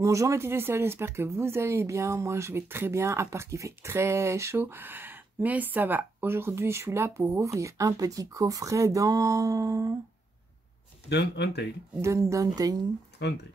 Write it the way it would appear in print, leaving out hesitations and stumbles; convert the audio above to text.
Bonjour mes petits lucioles, j'espère que vous allez bien. Moi je vais très bien, à part qu'il fait très chaud. Mais ça va. Aujourd'hui je suis là pour ouvrir un petit coffret dans Hunting. Hunting.